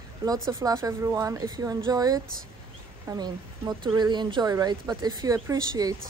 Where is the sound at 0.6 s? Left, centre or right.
Centre.